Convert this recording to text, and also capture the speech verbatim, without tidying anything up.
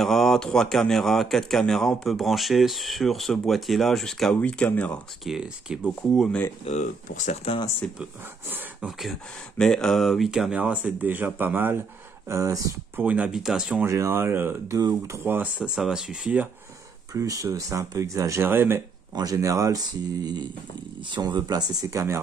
trois caméras, quatre caméras, on peut brancher sur ce boîtier-là jusqu'à huit caméras, ce qui est, ce qui est beaucoup, mais euh, pour certains, c'est peu. Donc, mais euh, huit caméras, c'est déjà pas mal. Euh, pour une habitation, en général, deux ou trois, ça, ça va suffire. Plus, c'est un peu exagéré, mais en général, si, si on veut placer ces caméras,